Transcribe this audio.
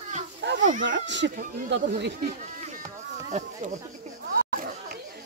ما عرفتش نضرب غير.